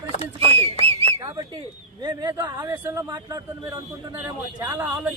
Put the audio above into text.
ప్రశ్నించుకోండి. కాబట్టి మేమేదో ఆవేశంలో మాట్లాడుతున్న మీరు అనుకుంటున్నారేమో, చాలా.